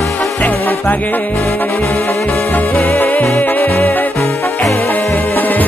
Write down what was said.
Te pagué.